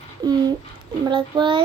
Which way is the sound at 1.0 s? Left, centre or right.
Centre.